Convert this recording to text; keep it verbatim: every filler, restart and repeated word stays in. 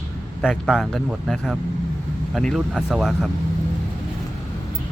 แตกต่างกันหมดนะครับ อันนี้รุ่นอัศวะครับ